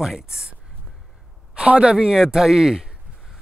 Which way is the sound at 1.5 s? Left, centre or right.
Right.